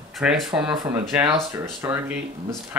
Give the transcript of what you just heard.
Transformer from a Joust or a Stargate, Miss